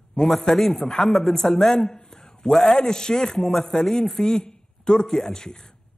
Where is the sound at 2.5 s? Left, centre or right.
Centre.